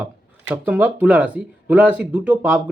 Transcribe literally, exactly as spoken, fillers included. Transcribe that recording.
সপ্তম ভাব তুলা রাশি। তুলা রাশি দুটো পাপ।